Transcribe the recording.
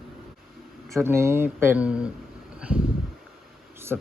ชุดนี้เป็น